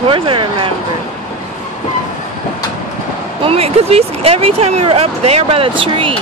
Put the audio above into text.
Course I remember. Because every time we were up there by the tree.